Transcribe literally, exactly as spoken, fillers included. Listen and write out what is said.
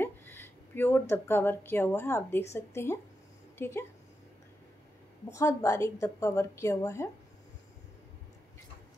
Pure दबका work किया हुआ है, आप देख सकते हैं, ठीक है। बहुत बारीक दबका वर्क किया हुआ है।